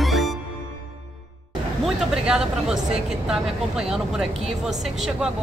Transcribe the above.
Muito obrigada para você que está me acompanhando por aqui, você que chegou agora.